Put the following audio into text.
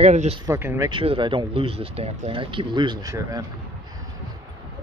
I gotta just fucking make sure that I don't lose this damn thing. I keep losing shit, man.